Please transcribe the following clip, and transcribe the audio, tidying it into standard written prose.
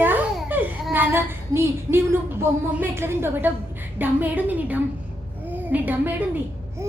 నాన్న, నీవు నువ్వు బొమ్మ ఎట్లా తింటావు బేట? డమ్ ఏడుంది నీ డమ్? నీ డమ్ ఏడుంది?